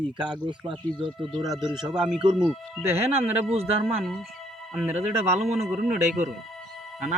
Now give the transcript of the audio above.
কাগজপাতি যত দৌড়াদৌড়ি সব আমি করবো। দেখেন আপনারা বুঝদার মানুষ, আপনারা যেটা ভালো মনে করুন ওটাই করুন। কারণ।